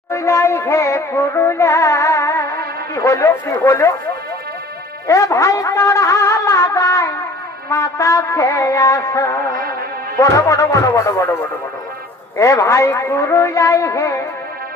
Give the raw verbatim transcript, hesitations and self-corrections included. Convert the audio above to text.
পুরুলাই হে পুরুলা। কি হলো, কি হলো? এ ভাই কাড়া লাগাই মাথা খেয়ে আস। বড় বড় বড় বড় বড় বড় বড় বড়। এ ভাই কুরুলাই হে।